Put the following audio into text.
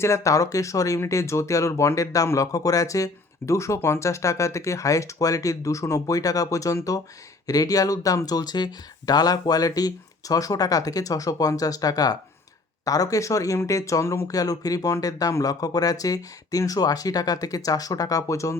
জেলার তারকেশ্বর ইউনিটে জ্যোতি আলুর বন্ডের দাম লক্ষ্য করা আছে 250 টাকা থেকে হাইয়েস্ট কোয়ালিটির 290 টাকা পর্যন্ত। রেডি আলুর দাম চলছে ডালা কোয়ালিটি 600 টাকা থেকে 650 টাকা। তারকেশ্বর ইউনিটের চন্দ্রমুখী আলুর ফ্রি বন্ডের দাম লক্ষ্য করা আছে 380 টাকা থেকে 400 টাকা পর্যন্ত।